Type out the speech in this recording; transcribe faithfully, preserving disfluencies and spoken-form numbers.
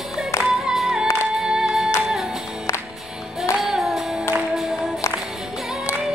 Segala. Oh, yeah.